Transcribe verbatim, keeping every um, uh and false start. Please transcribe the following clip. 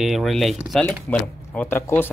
relay, ¿sale? Bueno, otra cosa.